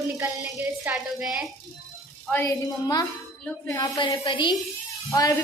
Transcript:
निकलने के लिए स्टार्ट हो गए हैं। और ये थी मम्मा, यहाँ पर है परी। और अभी।